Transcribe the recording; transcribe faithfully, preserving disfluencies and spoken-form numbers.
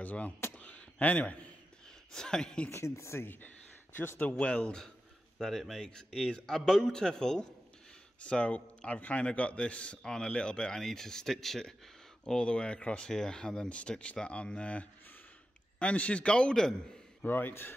As well. Anyway, so you can see just the weld that it makes is a beautiful. So I've kind of got this on a little bit. I need to stitch it all the way across here and then stitch that on there. And she's golden. Right.